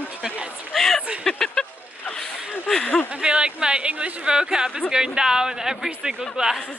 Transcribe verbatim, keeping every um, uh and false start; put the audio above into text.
I feel like my English vocab is going down every single glass.